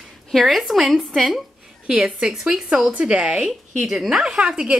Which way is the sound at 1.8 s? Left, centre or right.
Centre.